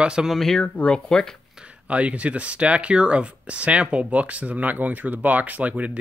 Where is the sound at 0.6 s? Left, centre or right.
Centre.